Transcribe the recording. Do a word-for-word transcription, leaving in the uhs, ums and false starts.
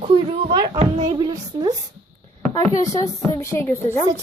Kuyruğu var, anlayabilirsiniz. Arkadaşlar, size bir şey göstereceğim.